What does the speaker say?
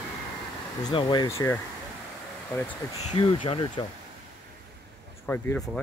There's no waves here, but it's huge undertow. It's quite beautiful, eh?